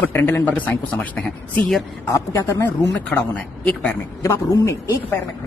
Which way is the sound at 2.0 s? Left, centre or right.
Left.